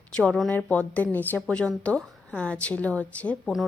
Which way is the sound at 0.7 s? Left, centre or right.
Left.